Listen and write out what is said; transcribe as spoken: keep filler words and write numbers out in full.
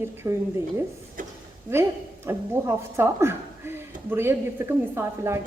Bir köyündeyiz. Ve bu hafta buraya bir takım misafirler.